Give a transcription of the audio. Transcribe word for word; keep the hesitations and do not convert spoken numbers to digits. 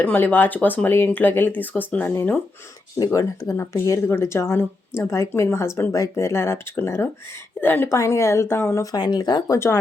మళ్ళీ వాచ్ కోసం మళ్ళీ ఇంట్లోకి వెళ్ళి తీసుకొస్తున్నాను నేను. ఇదిగోండి, ఇదిగో నా పేరు, ఇదిగోండి జాను. నా బైక్ మీద, మా హస్బెండ్ బైక్ మీద ఎలా రాపించుకున్నారు. ఇదండి, పైన వెళ్తా ఉన్నాం ఫైనల్గా కొంచెం.